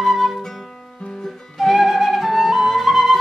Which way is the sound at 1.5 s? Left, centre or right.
Centre.